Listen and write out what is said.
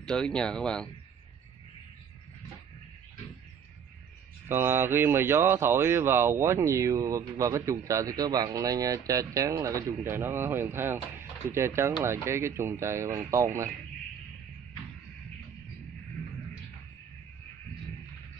Tới nhà các bạn. Còn khi mà gió thổi vào quá nhiều vào cái chuồng trại thì các bạn nên che chắn là cái chuồng trại nó, các bạn thấy không? Tôi che chắn là cái chuồng trại bằng tôn này.